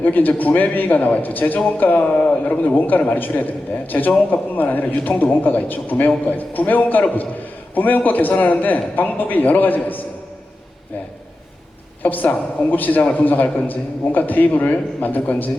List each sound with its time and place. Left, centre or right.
0.0 s a man's voice: left
12.0 s a man's voice: left